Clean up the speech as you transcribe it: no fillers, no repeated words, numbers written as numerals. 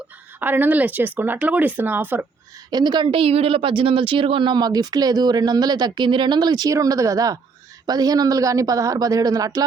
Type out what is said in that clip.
ఆ 200 లెస్ చేసుకోండి. అట్లా కూడా ఇస్తున్నా ఆఫర్. ఎందుకంటే ఈ వీడియోలో 1800 చీర కొన్నాం, మాకు గిఫ్ట్ లేదు, 200 తగ్గింది. 200కి చీర ఉండదు కదా. 1500 కానీ 1600, 1700 అట్లా.